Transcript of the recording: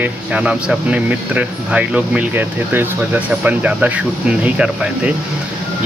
क्या नाम से अपने मित्र भाई लोग मिल गए थे, तो इस वजह से अपन ज़्यादा शूट नहीं कर पाए थे।